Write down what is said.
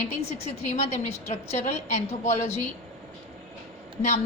1963માં તેમણે structural anthropology નામનું.